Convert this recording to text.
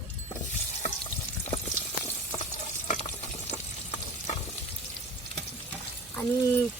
आणि.